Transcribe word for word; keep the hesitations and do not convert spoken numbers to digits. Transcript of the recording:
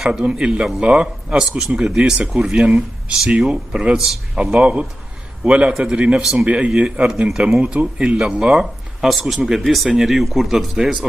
Ahadun illa Allah, askush nuk e di se kur vjen shiu përveç Allahut. Wala tadri nafsun bi ayyi ardin tamutu illa Allah, askush nuk e di se njeriu kur do të vdesë.